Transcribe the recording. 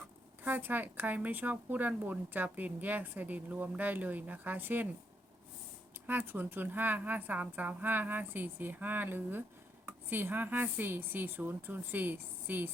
ถ้าใครไม่ชอบคู่ด้านบนจับเด่นแยกใส่เด่นรวมได้เลยนะคะ เช่น 5005 5335 5445 หรือ 4554 4004 4